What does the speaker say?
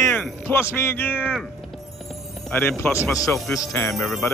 Plus me again. I didn't plus myself this time, everybody.